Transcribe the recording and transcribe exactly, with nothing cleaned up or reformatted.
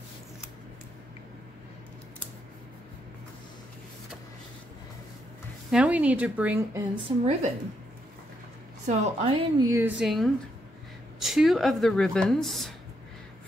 Now we need to bring in some ribbon. So I am using two of the ribbons.